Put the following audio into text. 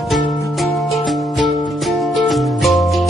(no speech)